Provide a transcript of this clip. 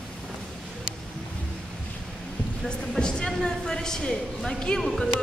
Достопочтенные фарисеи, могилу, которую